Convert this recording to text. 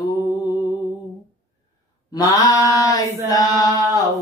My.